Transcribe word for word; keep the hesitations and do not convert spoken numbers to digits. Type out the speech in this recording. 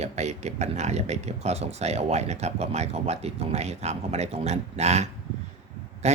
อย่าไปเก็บปัญหาอย่าไปเก็บข้อสงสัยเอาไว้นะครับก็หมายความว่าติดตรงไหนให้ถามเข้ามาได้ตรงนั้นนะ